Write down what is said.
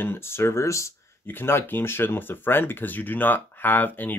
Servers. You cannot game share them with a friend because you do not have any.